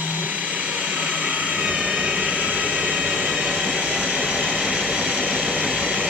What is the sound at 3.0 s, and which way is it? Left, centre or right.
Vehicle, right.